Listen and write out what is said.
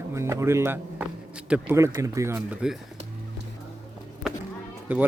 മുന്നോടിയുള്ള സ്റ്റെപ്പുകളൊക്കെയാണ് ഇപ്പോൾ ഈ കാണുന്നത്. ഇതുപോലെ.